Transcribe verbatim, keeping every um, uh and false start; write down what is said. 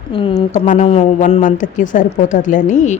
ఇంకా మనం వన్ మంత్కి సరిపోతుందిలే అని.